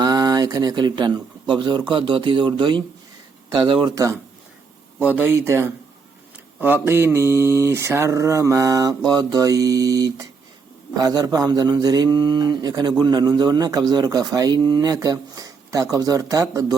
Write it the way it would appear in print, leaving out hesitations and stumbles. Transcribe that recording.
এখানে একালিফ টান, কব জবর ক, দতি জবর দই, তা জবর তা, কদইতা। ওয়াকিনি শাররা মা কদইত। ফাজার পা হামজা নুন জেরিন, এখানে গুন্না নুন জবর না, কাব জবর কা, ফাইন্নাকা, তা কব জবর তাক।